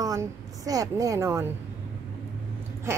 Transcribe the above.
อนแซ่บแน่นอน ให้